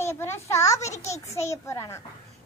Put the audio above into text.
செய்ய போகிறோம்? Strawberry cake செய்ய போகிறோம்.